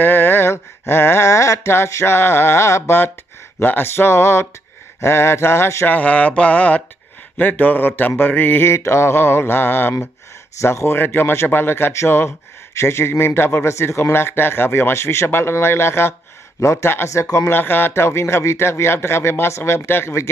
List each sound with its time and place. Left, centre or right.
0.0 s a sound: left
1.3 s a sound: left
1.7 s speech: left
2.1 s speech: left
3.5 s speech: left
5.9 s mantra: left
10.6 s mantra: left
11.9 s speech: left
13.7 s speech: left
17.6 s speech: left